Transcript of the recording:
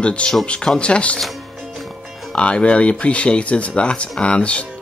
Subs contest. I really appreciated that, and